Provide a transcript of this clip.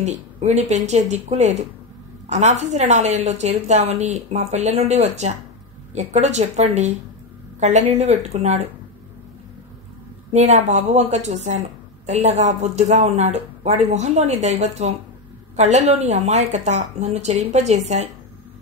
వీడిని పెంచే దిక్కు లేదు. అనాథ శరణాలయంలో చేరుద్దామని మా పిల్ల నుండి వచ్చా. ఎక్కడో చెప్పండి. కళ్ళనీళ్లు పెట్టుకున్నాడు. నేను ఆ బాబు వంక చూశాను. తెల్లగా బొద్దుగా ఉన్నాడు. వాడి మొహంలోని దైవత్వం, కళ్ళలోని అమాయకత నన్ను చెలింపజేశాయి.